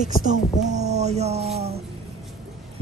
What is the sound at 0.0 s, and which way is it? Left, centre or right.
Speech, right.